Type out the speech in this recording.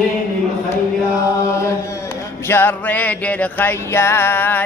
الخيالة. مجرد الخيال.